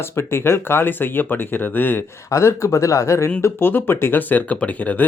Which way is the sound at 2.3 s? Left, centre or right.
Left.